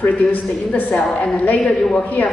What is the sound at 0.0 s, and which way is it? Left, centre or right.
Speech, left.